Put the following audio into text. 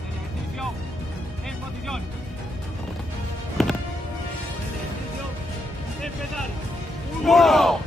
El ejercicio en posición. El ejercicio, empezar. 1.